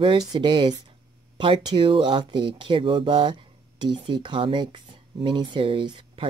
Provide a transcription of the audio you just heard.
Today is part 2 of the Kid Roba DC Comics miniseries, part